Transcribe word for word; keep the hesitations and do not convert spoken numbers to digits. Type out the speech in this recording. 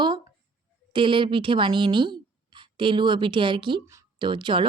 তেলের পিঠে বানিয়ে নিই, তেলুয়া পিঠে আর কি। তো চলো।